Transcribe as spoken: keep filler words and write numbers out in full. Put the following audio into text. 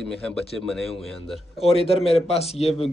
में हैं, बच्चे बने हुए हैं अंदर। और इधर मेरे पास ये।